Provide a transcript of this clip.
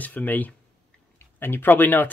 For me. And you probably noticed.